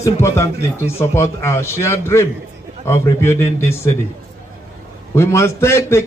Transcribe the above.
Importantly, to support our shared dream of rebuilding this city. We must take the